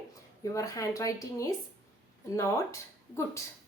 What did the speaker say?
Your handwriting is not good.